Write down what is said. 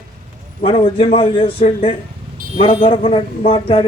మన ఉద్యమాలు చేస్తుంటే మన తరఫున మాట్లాడే.